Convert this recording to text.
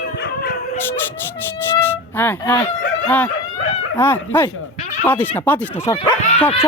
হ্যাঁ হ্যাঁ হ্যাঁ হ্যাঁ, হ্যাঁ, পা দিস না, পা দিস না, সর সর।